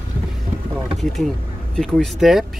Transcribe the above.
Ó, aqui fica o step.